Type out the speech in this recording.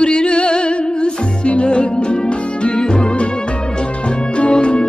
En silencio. Con